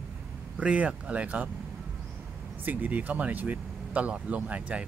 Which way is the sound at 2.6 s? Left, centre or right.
Right.